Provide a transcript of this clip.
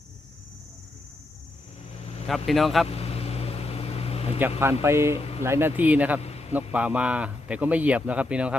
ครับพี่น้องครับ หลังจากผ่านไปหลายนาทีนะครับ นกป่ามาแต่ก็ไม่เหยียบนะครับพี่น้องครับ